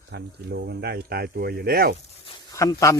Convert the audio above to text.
1,000 กิโลมันได้ตายตัวอยู่แล้ว 1,000 ตัน